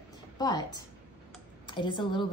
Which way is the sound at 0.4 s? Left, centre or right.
Centre.